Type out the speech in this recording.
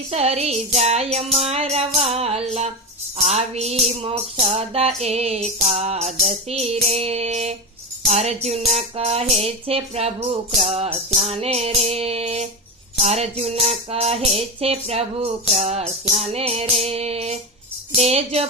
સરી જાય મારા વાલા, આવી મોક્ષદા એકાદશી રે. અર્જુન કહે છે પ્રભુ કૃષ્ણને રે, અર્જુન કહે છે પ્રભુ કૃષ્ણને રે, દેજો.